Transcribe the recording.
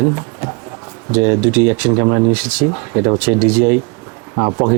যে দুটি action camera নিয়ে এসেছি, এটা হচ্ছে ডিজিআই পকেট।